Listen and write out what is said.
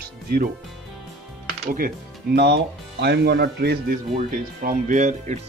0. Okay, now I'm gonna trace this voltage from where it's